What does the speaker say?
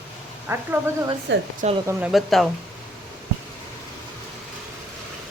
આટલો બધો વરસાદ. ચાલો તમને બતાવું.